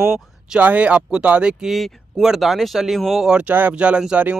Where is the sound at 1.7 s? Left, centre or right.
Centre.